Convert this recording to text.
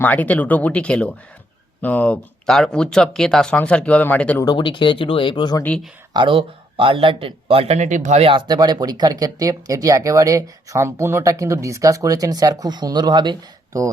মাটিতে লুটোপুটি খেলো। তার উৎসবকে তার সংসার কীভাবে মাটিতে লুটোপুটি খেয়েছিল, এই প্রশ্নটি আরও অল্টারনেটিভভাবে আসতে পারে পরীক্ষার ক্ষেত্রে। এটি একেবারে সম্পূর্ণটা কিন্তু ডিসকাস করেছেন স্যার খুব সুন্দরভাবে। তো।